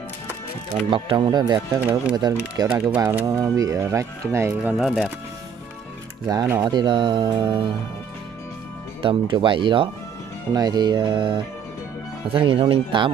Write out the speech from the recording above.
Còn bọc trong rất là đẹp, chắc là lúc người ta kéo ra kéo vào nó bị rách. Cái này còn rất là đẹp. Giá nó thì là tầm 1,7 triệu gì đó. Con này thì sản xuất 2008.